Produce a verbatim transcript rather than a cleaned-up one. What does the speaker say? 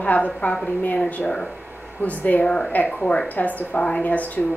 Have the property manager who's there at court testifying as to.